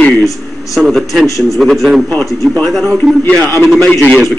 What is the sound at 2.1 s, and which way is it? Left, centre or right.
Speech, centre.